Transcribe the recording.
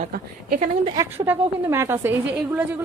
টাকা। এখানে কিন্তু 100 টাকাও কিন্তু ম্যাট আছে। এই যে এগুলো যেগুলো।